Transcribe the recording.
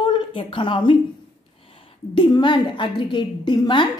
Economy. Demand, aggregate demand.